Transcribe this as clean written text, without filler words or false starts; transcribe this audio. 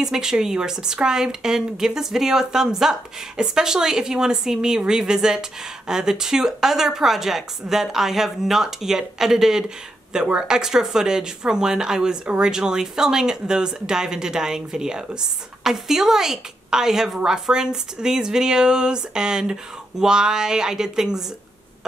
Make sure you are subscribed and give this video a thumbs up, especially if you want to see me revisit the two other projects that I have not yet edited that were extra footage from when I was originally filming those Dive into Dyeing videos. I feel like I have referenced these videos and why I did things